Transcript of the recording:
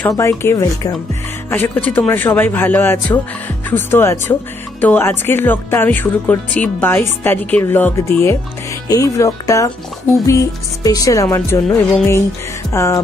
সবাইকে welcome. আশা করছি তোমরা সবাই ভালো আছো, সুস্থ আছো। তো আজকের ব্লগটা আমি শুরু করছি 22 তারিখের ব্লগ দিয়ে। এই ব্লগটা খুবই স্পেশাল আমার জন্য এবং এই